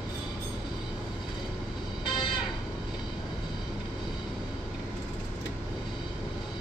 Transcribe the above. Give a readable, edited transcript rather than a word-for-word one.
(no speech)